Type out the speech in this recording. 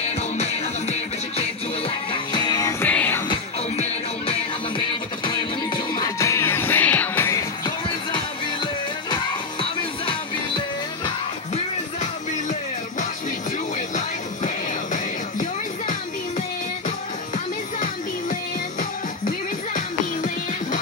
Oh man, I'm the man, but you can't do it like I can. Bam! Oh man, I'm the man with the plan. Let me do my dance. Bam! You're in zombie land. I'm in zombie land. We're in zombie land. Watch me do it like bam, bam. You're in zombie land. I'm in zombie land. We're in zombie land.